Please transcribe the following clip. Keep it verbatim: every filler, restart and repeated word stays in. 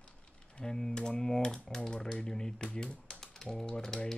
And one more override you need to give, override.